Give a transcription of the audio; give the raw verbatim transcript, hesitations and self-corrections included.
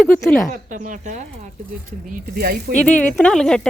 గుత్తులా? టమాటా అటుది వచ్చింది, ఇటుది అయిపోయింది. ఇది విత్తనాలు కట్ట.